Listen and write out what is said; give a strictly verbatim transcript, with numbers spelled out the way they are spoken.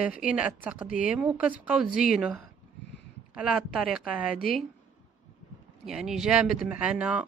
في اناء التقديم، وكتبقاو تزينوه على هاد الطريقة هذه. يعني جامد معنا.